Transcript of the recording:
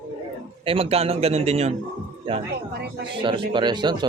Eh, magkano ganun din yun? Yan. Sares pares yun. So,